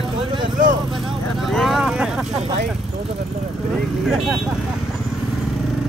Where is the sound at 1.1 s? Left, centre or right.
Centre.